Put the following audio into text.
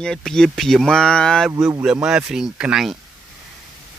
Apiepie mu ara wurawura mu ara firi Nkran.